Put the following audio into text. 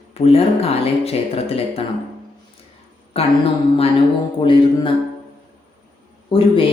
പുലർകാലെ ക്ഷേത്രത്തിലെത്തണം. കണ്ണും മനവും കുളിർന്ന ഒരു.